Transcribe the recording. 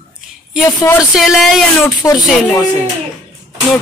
ये for sale है या not for sale है? For sale. Not.